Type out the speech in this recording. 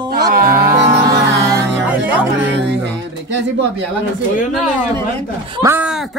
Ay, lindo. ¿Qué decís vos, vieja? ¿Va que sí? Más.